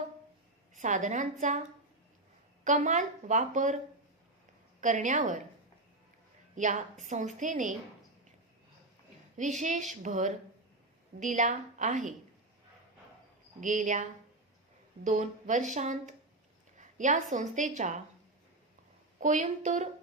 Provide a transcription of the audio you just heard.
साधनांचा कमाल वापर करण्यावर या संस्थेने विशेष भर दिला आहे. गेल्या 2 वर्षांत या संस्थेच्या कोईमतूर.